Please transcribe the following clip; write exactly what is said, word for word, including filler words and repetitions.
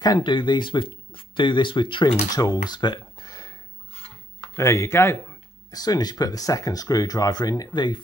Can do these with do this with trim tools, but there you go. As soon as you put the second screwdriver in, the